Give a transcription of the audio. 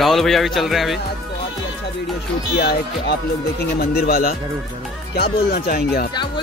राहुल भैया भी चल रहे हैं अभी। आज बहुत ही अच्छा वीडियो शूट किया है, आप लोग देखेंगे मंदिर वाला। जरूर जरूर। क्या बोलना चाहेंगे आप?